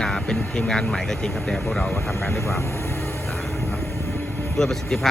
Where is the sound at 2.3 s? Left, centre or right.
Left.